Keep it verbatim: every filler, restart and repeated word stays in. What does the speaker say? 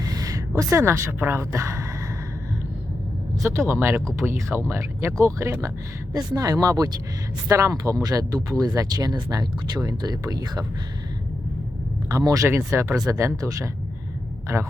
Усе наша правда. Зато в Америку поїхав мер. Якого хрена? Не знаю, мабуть, з Трампом уже дупу лизать, чи я не знаю, чого він туди поїхав. А може, він себе президента вже рахує.